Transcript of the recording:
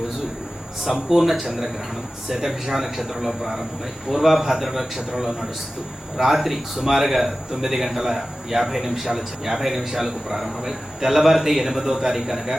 రోజు సంపూర్ణ చంద్రగ్రహణం శతభిష నక్షత్రంలో ప్రారంభమై పూర్వభాద్ర నక్షత్రంలో నడుస్తూ రాత్రి సుమారుగా 9:50 ప్రారంభమై తెల్లవారితే 8వ తారీఖు అనగా.